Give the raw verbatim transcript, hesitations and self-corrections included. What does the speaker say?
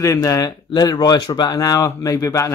Put it in there, let it rise for about an hour, maybe about an